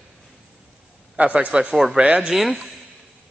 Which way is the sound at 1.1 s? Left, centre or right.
Right.